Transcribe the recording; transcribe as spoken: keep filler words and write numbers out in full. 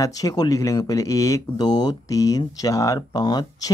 छः को लिख लेंगे पहले, एक दो तीन चार पाँच छः।